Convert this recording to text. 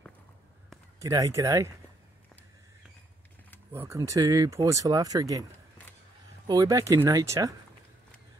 G'day, g'day. Welcome to Pause for Laughter again. Well, we're back in nature.